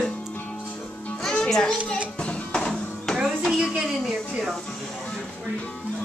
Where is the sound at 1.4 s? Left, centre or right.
Centre.